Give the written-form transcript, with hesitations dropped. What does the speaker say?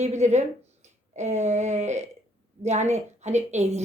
Diyebilirim. Yani hani evlilik.